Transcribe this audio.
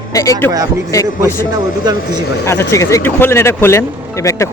একটু ভাই, আপনি যেটা কইছেন না ওইটুকু আমি খুশি ভাই। আচ্ছা ঠিক আছে, একটু খোলেন, এটা খোলেন, এবার একটা।